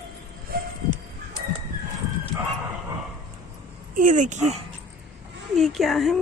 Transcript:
ये देखिए, ये क्या है?